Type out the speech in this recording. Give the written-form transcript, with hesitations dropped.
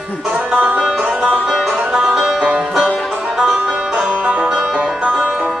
(no speech)